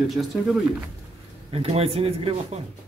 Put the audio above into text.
Aceea se învinuie. Încă mai țineți greva foamei?